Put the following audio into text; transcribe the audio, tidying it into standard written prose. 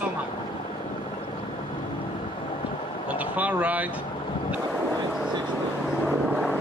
On the far right, 60s.